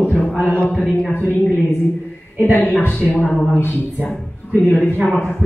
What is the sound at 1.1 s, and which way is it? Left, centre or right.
Speech, left.